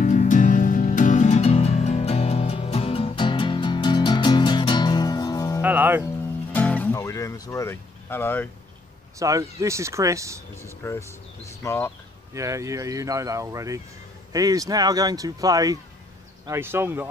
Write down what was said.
Hello. Are we doing this already? Hello. So this is Chris. This is Chris. This is Mark. Yeah, you know that already. He is now going to play a song that